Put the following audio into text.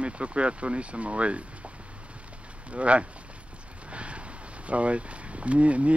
I toliko ja to nisam, nije.